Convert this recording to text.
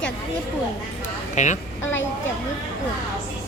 จากญี่ปุ่น ใครนะ อะไรจากญี่ปุ่น